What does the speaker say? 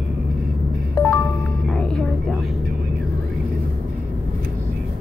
Alright, here we go.